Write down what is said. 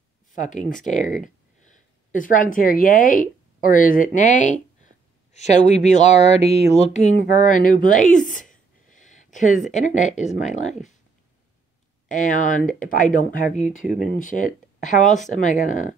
Fucking scared. Is Frontier yay or is it nay? Should we be already looking for a new place? Because internet is my life. And if I don't have YouTube and shit, how else am I gonna?